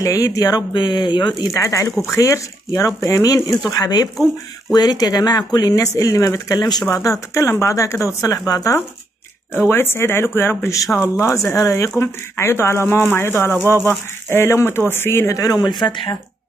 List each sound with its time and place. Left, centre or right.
0.0 s speech: left
1.5 s speech: left
3.7 s speech: left
5.8 s speech: left
6.6 s speech: left
6.9 s speech: left
9.5 s speech: left
10.7 s speech: left
15.3 s speech: left